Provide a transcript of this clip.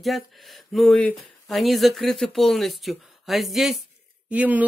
Едят, ну и они закрыты полностью. А здесь им